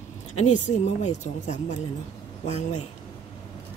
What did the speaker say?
อันนี้ซื้อมาไว้ 2-3 วันแล้วเนาะ วางไว้